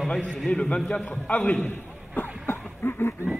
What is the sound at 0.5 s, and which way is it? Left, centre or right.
Speech, left.